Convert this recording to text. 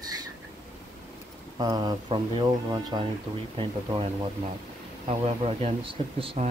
From the old one, so I need to repaint the door and whatnot. However, again, Slickdesign,